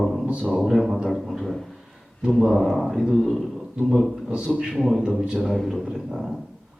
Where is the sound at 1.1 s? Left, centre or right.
Centre.